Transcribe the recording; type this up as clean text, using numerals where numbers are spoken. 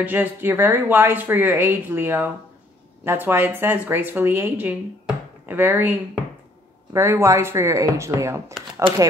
You're very wise for your age, Leo. That's why it says gracefully aging. Very, very wise for your age, Leo. Okay.